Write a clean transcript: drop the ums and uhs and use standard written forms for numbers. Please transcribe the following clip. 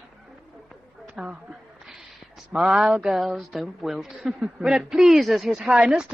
Oh. Smile, girls, don't wilt. When it pleases His Highness.